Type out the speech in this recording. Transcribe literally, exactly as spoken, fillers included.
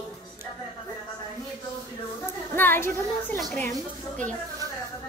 No, chicos, no se la crean, porque yo.